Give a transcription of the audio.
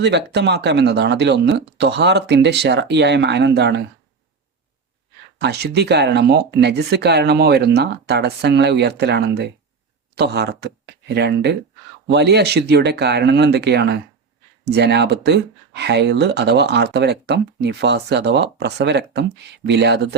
വ്യക്തമാക്കാമെന്നതാണ്. അതിലൊന്ന്, ത്വഹാറത്തിന്റെ ശർഇയായ മാന എന്താണ്? അശുദ്ധി കാരണമോ നജസ് കാരണമോ വരുന്ന തടസ്സങ്ങളെ ഉയർത്തലാണെന്ത്? ത്വഹാറത്ത്. രണ്ട്, വലിയ അശുദ്ധിയുടെ കാരണങ്ങൾ എന്തൊക്കെയാണ്? ജനാബത്ത്, ഹൈള് അഥവാ ആർത്തവരക്തം, നിഫാസ് അഥവാ പ്രസവരക്തം, വിലാദത്ത്.